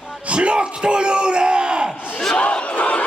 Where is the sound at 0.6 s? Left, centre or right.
Right.